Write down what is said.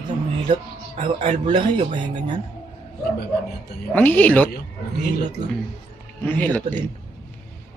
Manghilot. Albularyo ba yung ganyan? Iba ba yata yun? Manghihilot. Manghihilot lang. Manghihilot din.